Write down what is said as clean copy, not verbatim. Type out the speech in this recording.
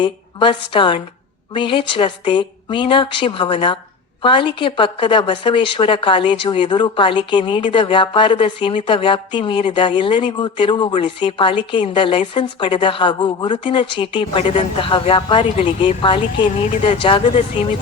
Bus stand, BH ರಸ್ತೆ, ಮೀನಾಕ್ಷಿ ಭವನ, ಪಾಲಿಕೆ ಪಕ್ಕದ ಬಸವೇಶ್ವರ ಕಾಲೇಜು ಎದುರು ಪಾಲಿಕೆ ನೀಡಿದ ವ್ಯಾಪಾರದ ಸೀಮಿತ ವ್ಯಾಪ್ತಿ ಮೀರಿದ ಎಲ್ಲರಿಗೂ ತೆರವುಗೊಳಿಸಿ ಪಾಲಿಕೆಯಿಂದ ಲೈಸೆನ್ಸ್ ಪಡೆದ ಹಾಗೂ ಗುರುತಿನ ಚೀಟಿ ಪಡೆದಂತಹ ವ್ಯಾಪಾರಿಗಳಿಗೆ ಪಾಲಿಕೆ ನೀಡಿದ ಜಾಗದ ಸೀಮಿತ.